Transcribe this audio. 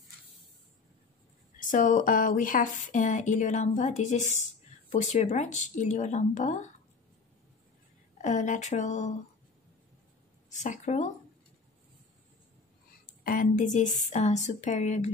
So we have iliolumbar. This is posterior branch, iliolumbar, lateral sacral, and this is superior.